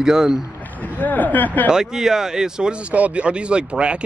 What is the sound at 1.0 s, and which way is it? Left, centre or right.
Speech, left.